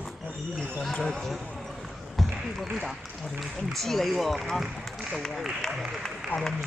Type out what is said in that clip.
我哋呢度放咗喺度。邊個邊度啊？我哋我唔知你喎嚇，呢度啊。啱啱。